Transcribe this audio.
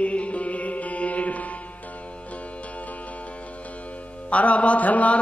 Arabatlar.